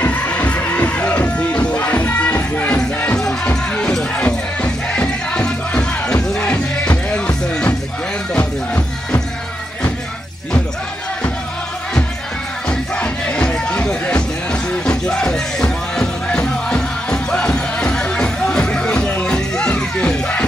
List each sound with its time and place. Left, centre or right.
0.0 s music: centre
12.6 s music: centre